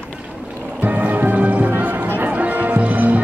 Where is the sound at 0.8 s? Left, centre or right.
Right.